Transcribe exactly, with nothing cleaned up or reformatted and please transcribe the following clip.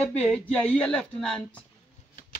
Ebe ejai Lieutenant.